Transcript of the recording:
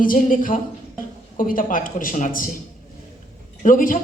নিজের লেখা কবিতা পাঠ করে শোনাচ্ছি। রবি।